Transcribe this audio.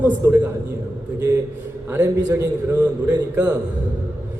노래가 아니에요. 되게 R&B적인 그런 노래니까.